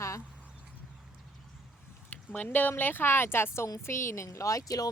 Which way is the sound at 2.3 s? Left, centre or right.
Left.